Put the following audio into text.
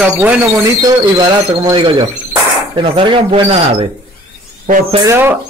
Bueno, bonito y barato, como digo yo. Que nos salgan buenas aves. Pues espero.